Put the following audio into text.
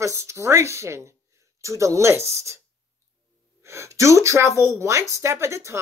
Frustration to the list. Do travel one step at a time.